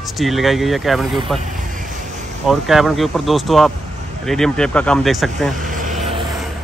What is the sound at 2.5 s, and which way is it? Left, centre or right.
Speech, centre.